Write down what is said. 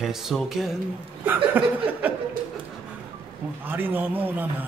뱃속엔 알이 너무나.